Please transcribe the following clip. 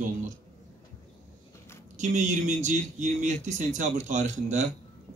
Olunur. 2020-ci il 27 sentyabr tarixində.